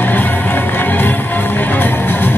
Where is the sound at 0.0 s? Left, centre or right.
Left.